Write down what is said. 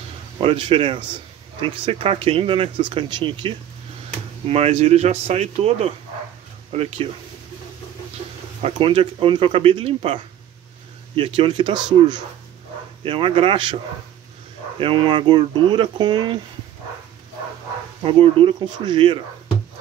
Olha a diferença. Tem que secar aqui ainda, né? Esses cantinhos aqui. Mas ele já sai todo, ó. Olha aqui, ó. Aqui onde que eu acabei de limpar. E aqui onde que tá sujo. É uma graxa. É uma gordura com sujeira.